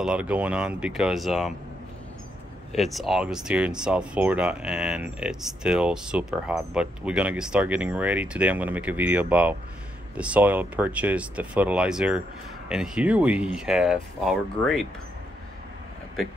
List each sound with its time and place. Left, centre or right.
0.0 s speech: centre
2.7 s speech: centre